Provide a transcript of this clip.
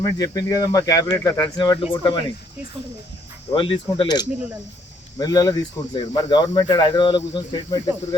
Government చెప్పింది కదమ్మా cabinet లో తడిసిన వడ్లు కొట్టమని. ఎవరు తీసుకుంటలేరు? మిల్లులలో తీసుకుంటలేరు. మరి గవర్నమెంట్ ఆడ హైదరాబాద్ లో కూర్చొని స్టేట్మెంట్ ఇస్తారు.